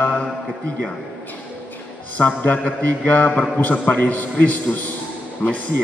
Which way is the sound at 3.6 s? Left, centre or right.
Left.